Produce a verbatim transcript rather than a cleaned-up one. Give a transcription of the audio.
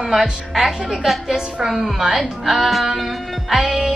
Much. I actually got this from Mud. Um, I